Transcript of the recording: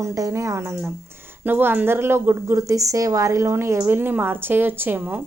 ఉంటేనే ఆనందం. నువ్వు అందరిలో గుడ్ గుర్తిస్తే వారిలోని ఎవిల్ని మార్చేయొచ్చేమో.